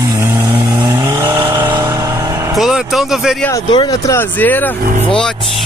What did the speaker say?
Volantão do vereador na traseira, vote.